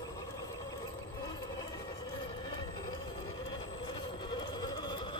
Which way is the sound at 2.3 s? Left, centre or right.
Centre.